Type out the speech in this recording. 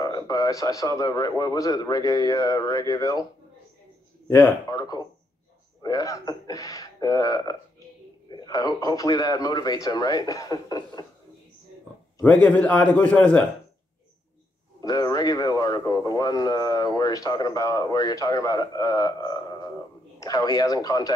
But I saw the, what was it, Reggaeville? Yeah. Article. Yeah. Hopefully that motivates him, right? Reggaeville article, which one is that? The Reggaeville article, the one where he's talking about, where you're talking about how he hasn't contacted.